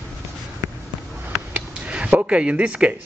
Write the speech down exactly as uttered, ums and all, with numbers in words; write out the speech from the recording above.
Okay, in this case,